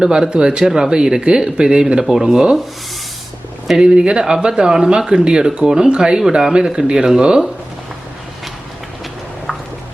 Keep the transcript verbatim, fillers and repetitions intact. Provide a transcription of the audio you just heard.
வறுத்து வச்ச ரவை இருக்குது. இப்போ இதையும் இதில் போடுங்க. இது நீங்கள் இதை அவதானமாக கிண்டி எடுக்கணும், கை விடாமல் இதை கிண்டி எடுங்கோ.